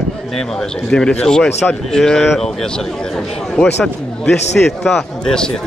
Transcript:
Nema veze. Gdje mi reci, ovo je sad deseta. Deseta.